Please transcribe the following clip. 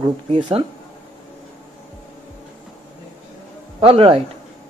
Group creation. Alright.